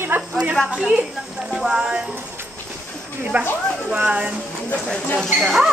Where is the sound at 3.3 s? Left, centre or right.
Right.